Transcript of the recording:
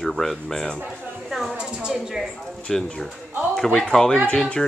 Gingerbread Man. No, just Ginger. Ginger. Can we call him Ginger?